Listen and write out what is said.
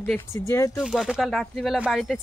দেখছি, যেহেতু গতকাল রাত্রিবেলা বাড়িতে।